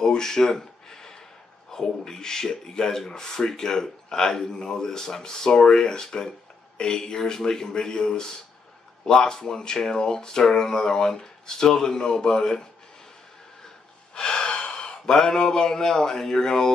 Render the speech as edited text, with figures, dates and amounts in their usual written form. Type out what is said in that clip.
Ocean. Holy shit, you guys are gonna freak out. I didn't know this. I'm sorry. I spent 8 years making videos, lost one channel, started another one, still didn't know about it. But I know about it now, and you're gonna